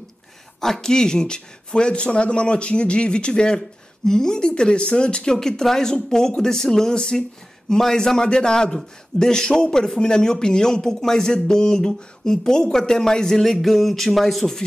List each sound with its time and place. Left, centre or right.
0.6 s speech: centre